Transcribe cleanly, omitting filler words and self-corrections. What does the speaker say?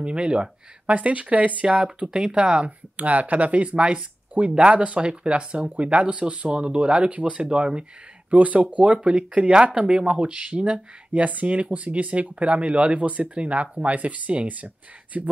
Melhor. Mas tente criar esse hábito, tenta cada vez mais cuidar da sua recuperação, cuidar do seu sono, do horário que você dorme, para o seu corpo ele criar também uma rotina e assim ele conseguir se recuperar melhor e você treinar com mais eficiência. Se